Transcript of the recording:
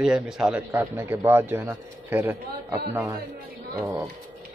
है। मसाले काटने के बाद जो है ना फिर अपना।